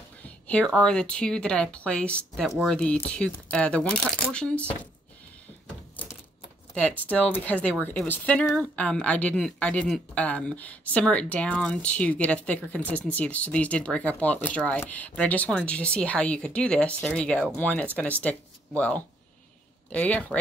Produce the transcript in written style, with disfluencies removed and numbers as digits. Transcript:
Here are the two that I placed that were the one cup portions. That still, because it was thinner, I didn't simmer it down to get a thicker consistency, so these did break up while it was dry. But I just wanted you to see how you could do this. There you go. One that's going to stick well. There you go, right.